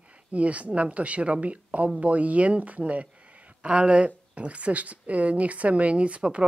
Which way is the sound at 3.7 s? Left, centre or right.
Right.